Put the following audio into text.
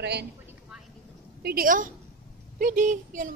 Rin. Pwede ah. Pwede. Yun.